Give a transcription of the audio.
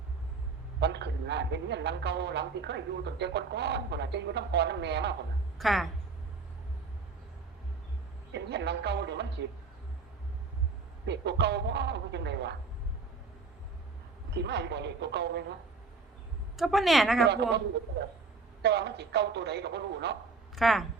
ฝันขึ้นนะ เห็นเฮือนหลังเก่า หลังที่เคยอยู่ตั้งแต่ก่อนๆ พุ้นน่ะ จะอยู่นำพ่อนำแม่มาพุ้นน่ะ ค่ะ เห็นเฮือนหลังเก่าเดี๋ยวมันสิเลขตัวเก่าบ่ คือจั่งใดวะ สิมาอยู่บ่เลขตัวเก่าแม่นบ่ ก็บ่แน่นะคะ แต่ว่าก็บ่รู้ แต่ว่ามันสิเก่าตัวใดก็บ่รู้เนาะ ค่ะ